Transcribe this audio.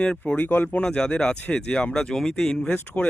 পরিকল্পনা যাদের আছে যে আমরা জমিতে ইনভেস্ট করে।